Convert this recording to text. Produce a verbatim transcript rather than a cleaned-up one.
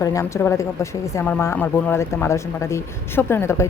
পারি না। আমি ছোটোবেলা থেকে অভ্যাস হয়ে গেছে, আমার মা, আমার বোন ওরা দেখতাম আদা রসুন বাটা দিয়ে সব ধরনের তরকারি।